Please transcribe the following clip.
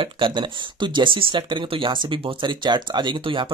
कर देना है। तो जैसे ही सिलेक्ट करेंगे तो यहाँ से भी बहुत सारी चैट्स आ जाएंगी। तो यहाँ पर